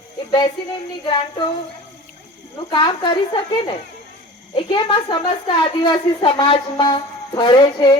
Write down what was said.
એ બેસીને એમની ગ્રાન્ટો નું કામ કરી શકે ને? એ કેમ આ સમસ્ત આદિવાસી સમાજમાં ફરે છે?